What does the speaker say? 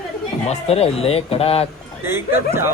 मस्त रे, लय कडक. एकच.